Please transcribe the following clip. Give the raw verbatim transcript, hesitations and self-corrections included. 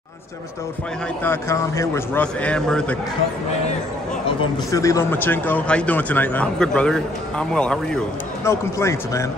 Fight Hype dot com here with Russ Anber, the cut man of um, Vasily Lomachenko. How you doing tonight, man? I'm good, brother. I'm well. How are you? No complaints, man.